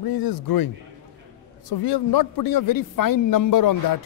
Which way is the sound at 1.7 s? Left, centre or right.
Left.